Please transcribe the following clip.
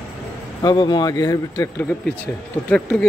अब हम आ गए हैं अभी ट्रैक्टर के पीछे। तो ट्रैक्टर के।